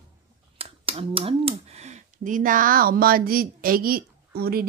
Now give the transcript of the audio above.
리나, 엄마 네 애기 우리.